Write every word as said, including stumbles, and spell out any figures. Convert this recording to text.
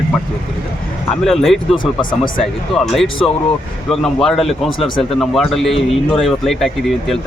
ಮಾಡ್ತೀವಿ ಅಂತ ಹೇಳಿದ್ರು. ಆಮೇಲೆ ಲೈಟ್ದು ಸ್ವಲ್ಪ ಸಮಸ್ಯೆ ಆಗಿತ್ತು. ಆ ಲೈಟ್ಸು ಅವರು ಇವಾಗ ನಮ್ಮ ವಾರ್ಡಲ್ಲಿ ಕೌನ್ಸಿಲರ್ಸ್ ಹೇಳ್ತಾರೆ, ನಮ್ಮ ವಾರ್ಡಲ್ಲಿ ಇನ್ನೂರೈವತ್ತು ಲೈಟ್ ಹಾಕಿದ್ದೀವಿ ಅಂತ ಹೇಳ್ತಾರೆ.